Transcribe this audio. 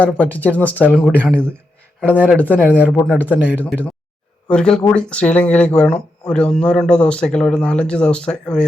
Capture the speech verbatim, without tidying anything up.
പറ്റിച്ചിരുന്ന സ്ഥലം കൂടിയാണിത്. അവിടെ നേരെ അടുത്ത് തന്നെയായിരുന്നു, എയർപോർട്ടിന് അടുത്ത് തന്നെയായിരുന്നു. ഒരിക്കൽ കൂടി ശ്രീലങ്കയിലേക്ക് വരണം. ഒരു ഒന്നോ രണ്ടോ ദിവസത്തേക്കല്ല, ഒരു നാലഞ്ച് ദിവസത്തെ ഒരു.